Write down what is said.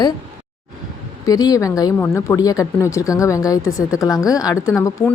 பெரிய வெங்காயம் ஒன்று பொடியாக கட் பண்ணி வச்சுருக்காங்க, வெங்காயத்தை சேர்த்துக்கலாங்க. அடுத்து நம்ம பூண்டு.